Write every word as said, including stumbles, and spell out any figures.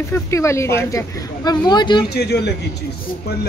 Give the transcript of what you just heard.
Fifty वाली range है। और वो जो नीचे जो लगी चीज ऊपर।